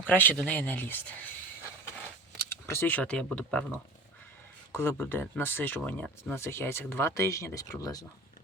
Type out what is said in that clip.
Краще до неї не лізти. Просвічувати я буду, певно, коли буде насиджування на цих яйцях 2 тижні десь приблизно.